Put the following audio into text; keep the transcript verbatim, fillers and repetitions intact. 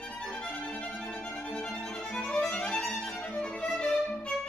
(no speech)